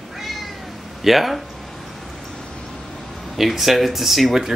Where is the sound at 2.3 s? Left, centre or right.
Left.